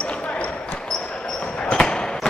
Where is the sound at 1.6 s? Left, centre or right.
Centre.